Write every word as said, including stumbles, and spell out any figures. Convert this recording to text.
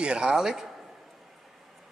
Herhaal ik.